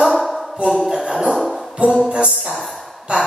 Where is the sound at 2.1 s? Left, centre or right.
Right.